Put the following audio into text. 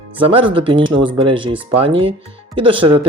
Замерз до північного узбережжя Іспанії і до широти.